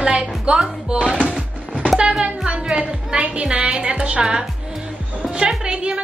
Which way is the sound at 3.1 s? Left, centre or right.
Right.